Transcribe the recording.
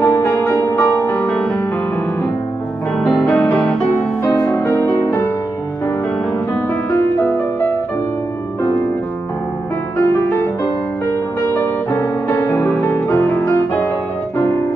(no speech)